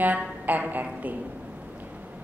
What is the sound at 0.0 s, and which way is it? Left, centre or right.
A woman's voice, right.